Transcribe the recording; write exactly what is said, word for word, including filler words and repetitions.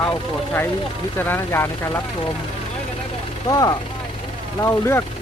โปรดใช้วิจารณญาณในการรับชม ก็ เราเลือก